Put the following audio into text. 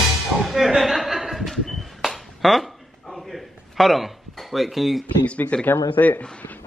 I don't care. Huh? I don't care. Hold on. Wait, can you speak to the camera and say it?